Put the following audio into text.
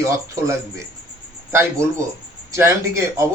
অর্থ লাগবে। তাই বলবো চ্যানেলটিকে।